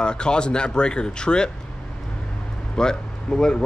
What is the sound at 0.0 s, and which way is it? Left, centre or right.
Speech, left.